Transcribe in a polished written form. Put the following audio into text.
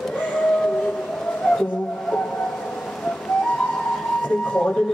ครู ฉันขอเธอ